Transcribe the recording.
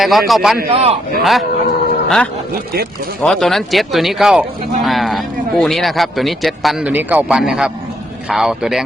ก็ 9,000 ฮะ ฮะ อ๋อ ตัวนั้น 7 ตัวนี้ 9 คู่นี้นะครับ ตัวนี้ 7,000 ตัวนี้ 9,000 นะครับ ขาวตัวแดง